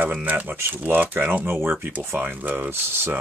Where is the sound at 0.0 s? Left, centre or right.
Right.